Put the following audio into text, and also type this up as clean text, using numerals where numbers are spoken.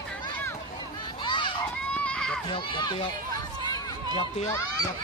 入掉，入掉，入掉，入。